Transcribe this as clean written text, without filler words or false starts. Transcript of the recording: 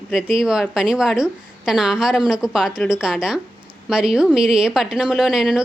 ప్రతి పనివాడు తన ఆహారమునకు పాత్రుడు కాడా? మరియు మీరు ఏ పట్టణములోనైనను.